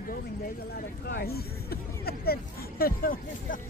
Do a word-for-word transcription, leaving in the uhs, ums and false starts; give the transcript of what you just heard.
Going, there's a lot of cars.